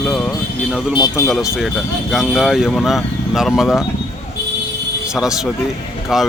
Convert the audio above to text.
ఈ నదులు మొత్తం కలుస్తాయట. గంగా, యమున, నర్మదా, సరస్వతి, కావేరి.